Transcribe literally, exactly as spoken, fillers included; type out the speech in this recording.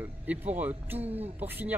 Et pour tout, pour finir.